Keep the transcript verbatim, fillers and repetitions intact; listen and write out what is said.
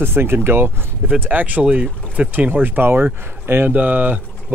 This thing can go if it's actually fifteen horsepower, and uh,